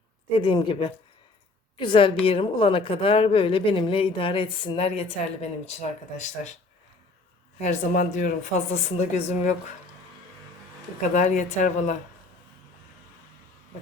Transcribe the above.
Dediğim gibi güzel bir yerim olana kadar böyle benimle idare etsinler, yeterli benim için arkadaşlar. Her zaman diyorum, fazlasında gözüm yok. Bu kadar yeter bana.